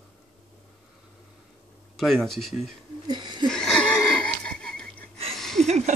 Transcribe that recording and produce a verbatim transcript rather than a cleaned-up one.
Play naciśnij.